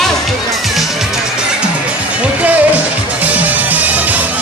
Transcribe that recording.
Okay.